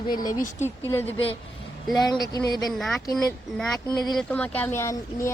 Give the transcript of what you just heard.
Lipstick কিনে দেবে, লেহেঙ্গা কিনে দেবে। না কিনে দিলে তোমাকে আমি নিয়ে।